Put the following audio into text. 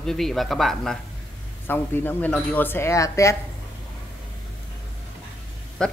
Quý vị và các bạn là xong tí nữa Nguyên Audio sẽ test tất.